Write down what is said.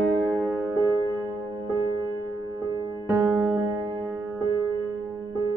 (no speech)